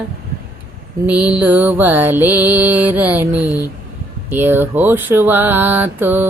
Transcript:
నిలువలేరని యెహోషువతో.